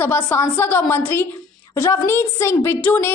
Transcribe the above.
सभा सांसद और मंत्री रवनीत सिंह बिट्टू ने।